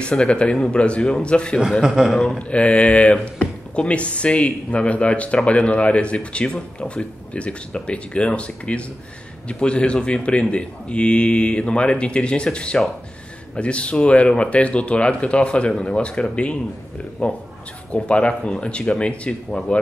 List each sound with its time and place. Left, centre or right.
0.0 s speech: left
1.6 s a man's voice: centre
2.3 s speech: left